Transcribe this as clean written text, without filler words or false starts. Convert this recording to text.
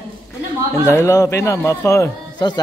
Li ntawd los peb noj mov phauj, txhob xav.